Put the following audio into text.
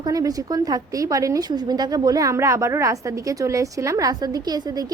ওখানে বেশিক্ষণ থাকতেই পারিনি। সুস্মিতাকে বলে আমরা আবারও রাস্তার দিকে চলে এসেছিলাম। রাস্তার দিকে এসে দেখি